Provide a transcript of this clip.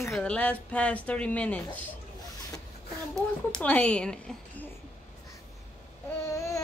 For the last past 30 minutes. Oh, boy, quit playing.